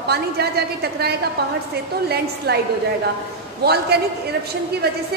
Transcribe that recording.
पानी जा जाके टकराएगा पहाड़ से तो लैंडस्लाइड हो जाएगा। वॉल्केनिक इरप्शन की वजह से।